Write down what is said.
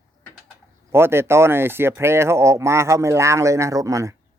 เพราะแต่ตอนไอ้เสี่ยแพรเขาออกมาเขาไม่ล้างเลยนะรถมัน